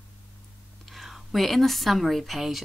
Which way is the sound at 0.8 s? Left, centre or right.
Centre.